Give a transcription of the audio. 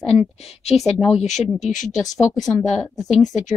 And she said, no, you shouldn't. You should just focus on the things that you're